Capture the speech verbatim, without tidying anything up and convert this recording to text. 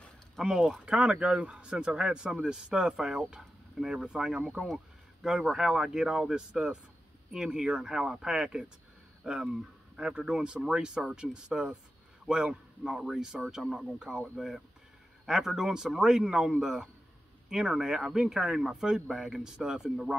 I'm gonna kinda go, since I've had some of this stuff out and everything, I'm gonna go over how I get all this stuff in here and how I pack it. Um, after doing some research and stuff, well, not research, I'm not gonna call it that. After doing some reading on the internet, I've been carrying my food bag and stuff in the wrong